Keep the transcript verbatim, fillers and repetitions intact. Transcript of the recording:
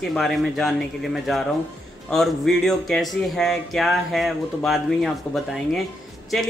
के बारे में जानने के लिए मैं जा रहा हूँ। और वीडियो कैसी है, क्या है, वो तो बाद में ही आपको बताएंगे। चलिए।